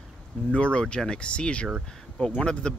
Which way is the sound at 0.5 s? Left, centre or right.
Centre.